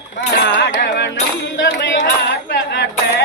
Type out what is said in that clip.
நாடவனும் தம்மை ஆர்ப்ப ஆர்ப்ப.